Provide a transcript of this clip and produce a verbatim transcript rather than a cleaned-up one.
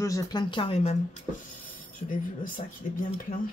J'ai plein de carrés même. Je l'ai vu, le sac, il est bien plein.